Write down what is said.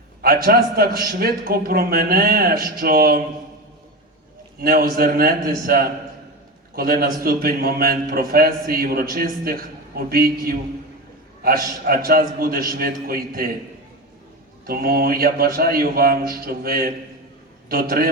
А час так швидко промене, що не озирнетеся, коли наступить момент професії, врочистих обітів, а час буде швидко йти. Тому я бажаю вам, щоб ви дотримали.